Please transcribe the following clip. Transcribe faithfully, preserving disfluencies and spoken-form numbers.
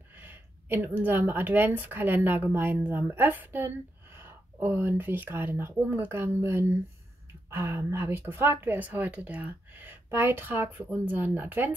in unserem Adventskalender gemeinsam öffnen. Und wie ich gerade nach oben gegangen bin, ähm, habe ich gefragt, wer ist heute der Beitrag für unseren Adventskalender.